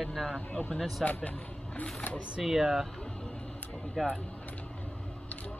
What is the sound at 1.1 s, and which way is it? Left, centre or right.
Speech, left.